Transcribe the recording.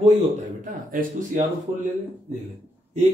वही होता है बेटा, H2CrO4 ले ले, ले ले। एक।